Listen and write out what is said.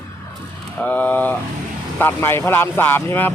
ตัดใหม่พระราม3ใช่ไหมครับ